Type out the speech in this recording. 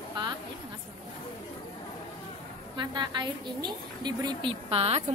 Mata air ini diberi pipa.